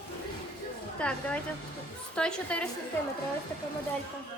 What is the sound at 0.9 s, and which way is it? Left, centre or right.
A woman's voice, centre.